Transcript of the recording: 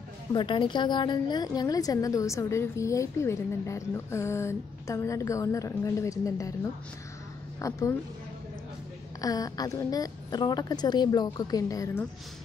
Botanical ഗാർഡനിൽ ഞങ്ങൾ ചെന്ന ദിവസം അവിടെ ഒരു VIP വരുന്നുണ്ടായിരുന്നു. തമിഴ്നാട് ഗവർണർ എങ്ങാണ്ട് വരുന്നുണ്ടായിരുന്നു. അപ്പം അതുകൊണ്ട് റോഡൊക്കെ ചെറിയ ബ്ലോക്കൊക്കെ ഉണ്ടായിരുന്നു.